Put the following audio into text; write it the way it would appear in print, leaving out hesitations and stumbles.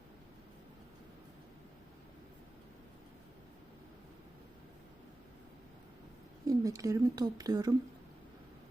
İlmeklerimi topluyorum.